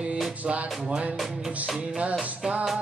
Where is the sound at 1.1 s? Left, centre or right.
Centre.